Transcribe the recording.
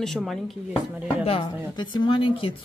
Еще маленькие есть, смотри, рядом стоят. Да, вот эти маленькие.